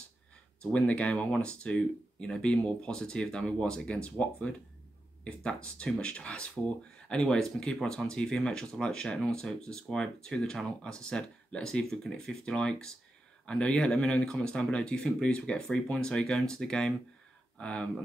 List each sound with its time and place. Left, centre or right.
0.6 s speech: centre